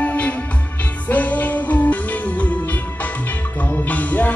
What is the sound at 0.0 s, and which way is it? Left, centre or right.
Music, centre.